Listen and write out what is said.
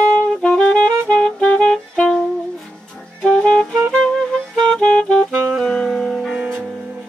(no speech)